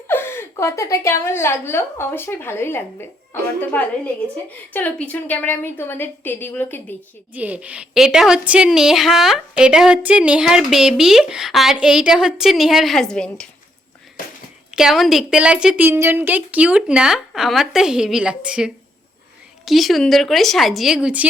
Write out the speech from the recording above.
কথাটা কেমন লাগলো? অবশ্যই ভালোই লাগবে, আমার তো ভালোই লেগেছে। চলো পিছন ক্যামেরা আমি তোমাদের টেডিগুলোকে দেখিয়ে। যে এটা হচ্ছে নেহা, এটা হচ্ছে নেহার বেবি, আর এইটা হচ্ছে নেহার হাজবেন্ড। কেমন দেখতে লাগছে তিনজনকে? কিউট না? আমার তো হেভি লাগছে। কি সুন্দর করে সাজিয়ে গুছিয়ে।